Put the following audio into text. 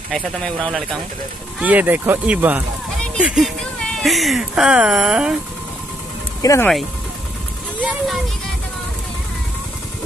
ऐसा तो मैं उरांव लड़का हूँ। ये देखो ईबा। हाँ कितना समय।